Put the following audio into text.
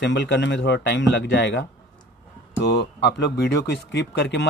Assemble करने में थोड़ा टाइम लग जाएगा, तो आप लोग वीडियो को स्किप करके मत।